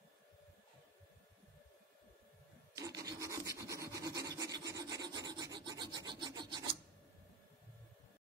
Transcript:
(no speech)